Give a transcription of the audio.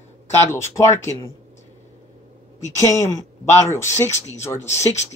Carlos Parkin, became Barrio 60s or the 60s.